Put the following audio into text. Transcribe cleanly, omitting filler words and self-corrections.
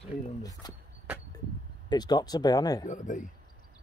It's got to be, hasn't it? Got to be.